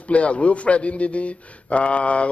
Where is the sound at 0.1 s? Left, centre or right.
Left.